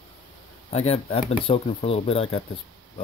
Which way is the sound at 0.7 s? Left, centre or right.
Centre.